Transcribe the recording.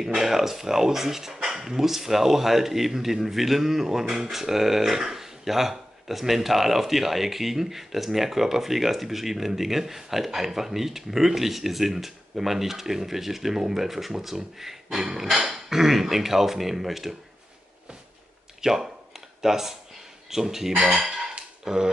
Wäre aus Frau Sicht, muss Frau halt eben den Willen und ja, das mental auf die Reihe kriegen, dass mehr Körperpflege als die beschriebenen Dinge halt einfach nicht möglich sind, wenn man nicht irgendwelche schlimme Umweltverschmutzung eben in Kauf nehmen möchte. Ja, das zum Thema.